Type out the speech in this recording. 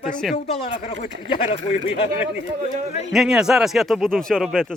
Всім. В доларах рахуйте, я рахую. Ні, ні, зараз я то буду все робити.